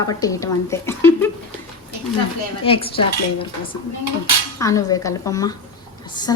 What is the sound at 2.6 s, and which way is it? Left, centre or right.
Dishes, left.